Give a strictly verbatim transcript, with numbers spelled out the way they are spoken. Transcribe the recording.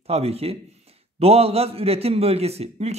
Tabii ki. Doğalgaz üretim bölgesi. Ülke